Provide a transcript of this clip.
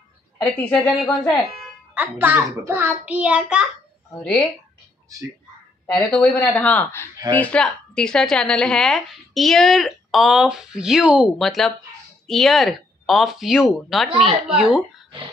अरे तीसरा चैनल कौन सा है? मुझे कैसे पता? का। अरे पहले तो वही बनाया था। हाँ, तीसरा चैनल है year of you, मतलब ear of you, not me, you.